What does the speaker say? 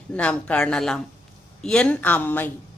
நாம் காணலாம். என் அம்மை.